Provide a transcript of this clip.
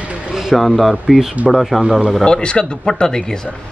शानदार पीस, बड़ा शानदार लग रहा है। और इसका दुपट्टा देखिए सर।